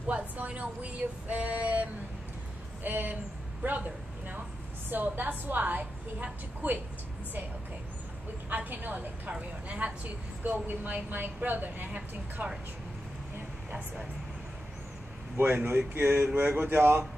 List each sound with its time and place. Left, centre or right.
0.0 s a woman's voice: right
1.2 s female singing: right
2.8 s a woman's voice: right
8.5 s a woman's voice: right
15.3 s speech: right
16.3 s speech: right